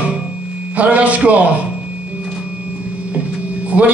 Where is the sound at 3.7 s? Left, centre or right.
Right.